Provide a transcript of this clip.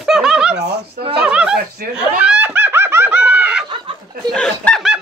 Here's the grass. That's the question.